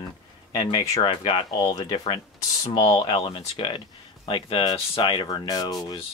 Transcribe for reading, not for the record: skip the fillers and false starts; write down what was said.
And make sure I've got all the different small elements good, like the side of her nose.